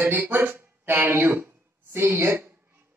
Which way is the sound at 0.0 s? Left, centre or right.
Right.